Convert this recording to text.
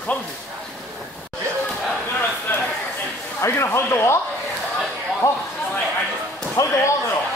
Clumsy. Are you gonna hug the wall? Hug the wall a little.